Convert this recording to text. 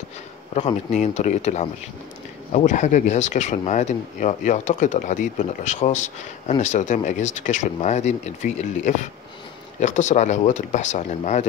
رقم 2، طريقة العمل. أول حاجة جهاز كشف المعادن. يعتقد العديد من الأشخاص أن استخدام أجهزة كشف المعادن VLF يقتصر على هواة البحث عن المعادن.